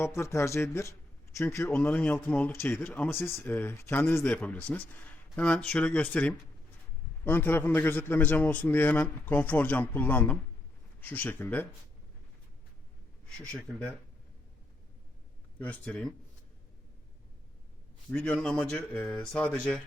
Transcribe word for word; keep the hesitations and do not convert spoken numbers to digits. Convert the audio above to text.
Dolapları tercih edilir. Çünkü onların yalıtımı oldukça iyidir. Ama siz e, kendiniz de yapabilirsiniz. Hemen şöyle göstereyim. Ön tarafında gözetleme camı olsun diye hemen konfor cam kullandım. Şu şekilde. Şu şekilde göstereyim. Videonun amacı e, sadece